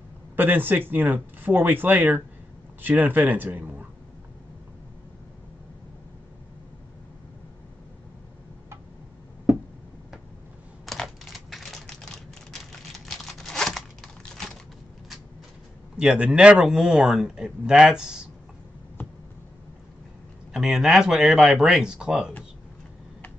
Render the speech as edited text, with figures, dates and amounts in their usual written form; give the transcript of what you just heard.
But then 4 weeks later, she doesn't fit into it anymore. Yeah, the never worn, that's what everybody brings is clothes.